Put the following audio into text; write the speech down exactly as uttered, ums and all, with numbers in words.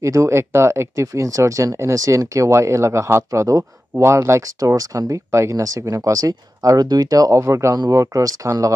Etu ekta active insurgent N S C N K Y A laga hath pra tu war like stores khan bi pai kena ase koina koa ase, aro duita overground workers khan laga.